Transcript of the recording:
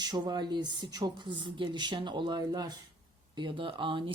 Şövalyesi çok hızlı gelişen olaylar ya da ani.